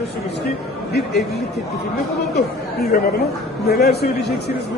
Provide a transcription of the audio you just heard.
Biliyorsunuz ki bir evlilik teklifinde bulundu Didem Hanım'a. Neler söyleyeceksiniz bu?